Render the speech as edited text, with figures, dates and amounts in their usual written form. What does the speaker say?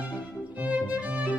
(no speech)